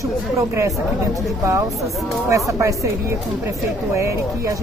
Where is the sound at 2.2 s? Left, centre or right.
Right.